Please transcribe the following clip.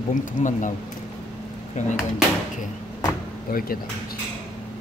몸통만 나오고. 그러면 이건 이제 이렇게 넓게 나오지.